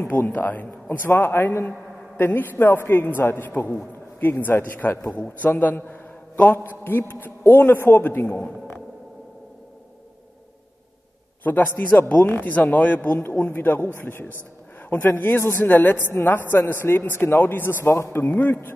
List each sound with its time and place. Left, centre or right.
0.0 s a man's voice: left
11.4 s a man's voice: left
17.8 s a man's voice: left
18.2 s a man's voice: left